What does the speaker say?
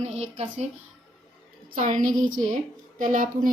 एक असे चाळणी घ्यायची आहे, त्याला आपण.